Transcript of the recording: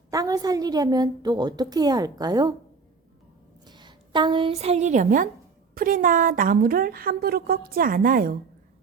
땅을 살리려면 또 어떻게 해야 할까요? 땅을 살리려면 풀이나 나무를 함부로 꺾지 않아요.